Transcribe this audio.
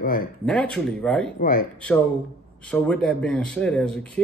Naturally, right? Right. So with that being said, as a kid,